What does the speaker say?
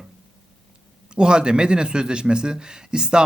O halde Medine Sözleşmesi İslam